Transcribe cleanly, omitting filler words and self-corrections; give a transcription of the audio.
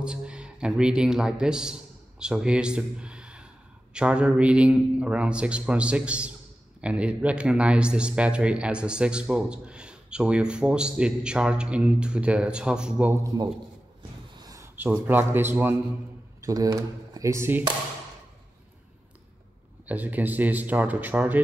And reading like this. So here's the charger reading around 6.6, and it recognized this battery as a 6 volt. So we forced it charge into the 12 volt mode. So we plug this one to the AC. As you can see, it start to charge it.